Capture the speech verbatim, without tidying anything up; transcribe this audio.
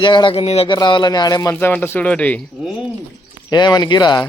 నీ దగ్గర రావాలని ఆడే మంచం అంటే చూడోటి ఏమని గిరా.